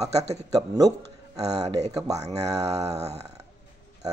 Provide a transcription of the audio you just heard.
Các cái cụm nút để các bạn.